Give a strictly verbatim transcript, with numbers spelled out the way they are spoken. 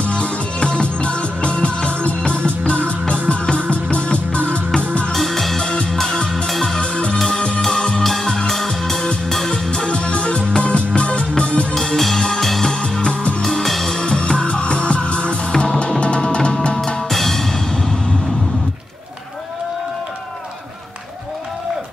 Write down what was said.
(no speech)